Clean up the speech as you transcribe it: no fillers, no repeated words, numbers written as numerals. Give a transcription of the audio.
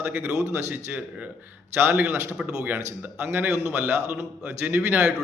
അതൊക്കെ ഗ്രോത്ത് നശിച്ച് ചാനലുകൾ നഷ്ടപ്പെട്ടു പോവുകയാണ് ചെയ്യുന്നത്. അങ്ങനെയൊന്നുമല്ല, അതൊന്നും ജെനുവിനായിട്ടുള്ള.